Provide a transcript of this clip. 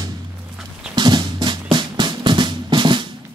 (no speech)